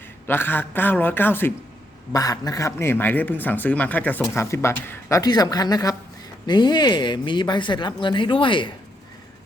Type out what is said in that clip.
ราคา 990 บาทนะครับนี่หมายเลขเพิ่งสั่งซื้อมาค่าจะส่ง 30 บาท แล้วที่สำคัญนะครับ นี่มีใบเสร็จรับเงินให้ด้วย